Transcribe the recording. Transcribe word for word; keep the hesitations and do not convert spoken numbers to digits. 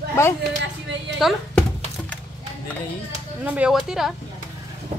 Vaya. Toma. No me voy a tirar.